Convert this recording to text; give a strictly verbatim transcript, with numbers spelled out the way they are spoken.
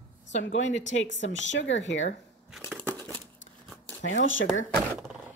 So I'm going to take some sugar here, plain old sugar,